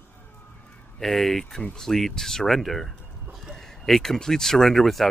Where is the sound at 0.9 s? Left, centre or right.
Centre.